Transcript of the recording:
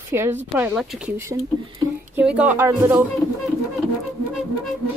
Here's probably electrocution. Here we go, our little.